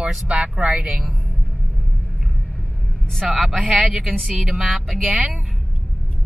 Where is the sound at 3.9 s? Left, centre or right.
Centre.